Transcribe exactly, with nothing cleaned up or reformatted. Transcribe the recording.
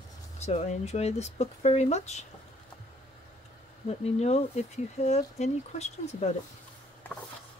So I enjoy this book very much. Let me know if you have any questions about it.